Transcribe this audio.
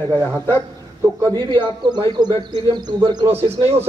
यहाँ तक, तो कभी भी आपको माइकोबैक्टीरियम ट्यूबरक्लोसिस नहीं हो।